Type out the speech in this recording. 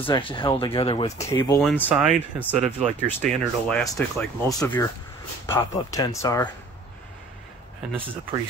It's actually held together with cable inside instead of like your standard elastic like most of your pop-up tents are. And this is a pretty